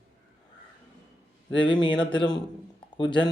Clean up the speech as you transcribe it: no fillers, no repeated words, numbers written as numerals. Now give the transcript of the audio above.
Ravi മീനത്തിലും കുജൻ